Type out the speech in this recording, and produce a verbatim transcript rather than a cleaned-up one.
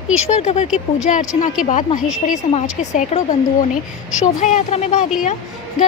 ईश्वर गवर की पूजा अर्चना के बाद माहेश्वरी समाज के सैकड़ों बंधुओं ने शोभा यात्रा में भाग लिया।